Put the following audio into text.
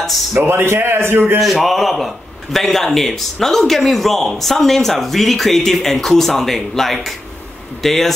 Nobody cares, Yuugi. Shut up lah. Vanguard names. Now don't get me wrong, some names are really creative and cool sounding, like Deus.